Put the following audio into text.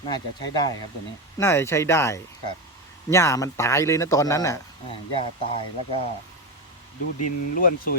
น่าจะใช้ได้ครับตัวนี้ น่าจะใช้ได้ ครับ หญ้ามันตายเลยนะตอนนั้นน่ะ หญ้าตายแล้วก็ดูดินร่วนซุย